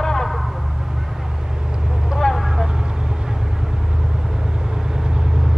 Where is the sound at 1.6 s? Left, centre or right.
Centre.